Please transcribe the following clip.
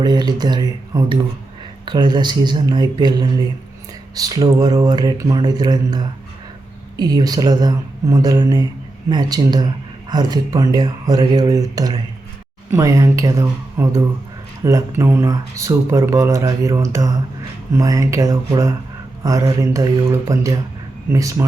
ಉಳಿಯಲಿದ್ದಾರೆ. ಹೌದು, ಕಳೆದ season ಐಪಿಎಲ್ನಲ್ಲಿ slower over rate ಮಾಡಿದ್ರಿಂದ ಈ ಸಲದ ಮೊದಲನೇ ಮ್ಯಾಚಿಂದ ಹಾರ್ದಿಕ್ ಪಾಂಡ್ಯ ಹೊರಗೆ ಉಳಿಯುತ್ತಾರೆ. ಮಯಾಂಕ್ ಯಾದವ್. ಹೌದು, ಲಕ್ನೋನ ಸೂಪರ್ ಬೌಲರ್ ಆಗಿರುವಂತಹ ಮಯಾಂಕ್ ಯಾದವ್ ಕೂಡ 6ರಿಂದ 7 ಪಂದ್ಯ ಮಿಸ್.